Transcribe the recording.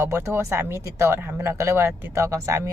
เบอร์โทรสามีติดต่อนะคะ แม่น้อยก็เลยว่าติดต่อกับสามี